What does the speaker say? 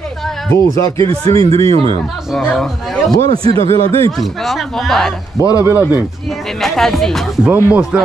Vou usar aquele cilindrinho mesmo. Uhum. Bora, Cida, ver lá dentro? Vamos, vambora. Bora ver lá dentro. Ver minha casinha. Vamos mostrar.